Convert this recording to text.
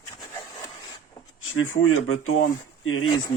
Шліфує бетон і різні.